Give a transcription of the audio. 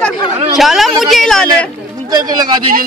Çala mucêlane.